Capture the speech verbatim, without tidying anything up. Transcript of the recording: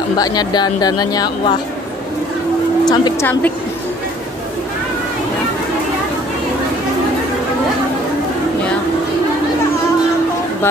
Mbaknya dandanannya wah cantik-cantik. Ya. Ya.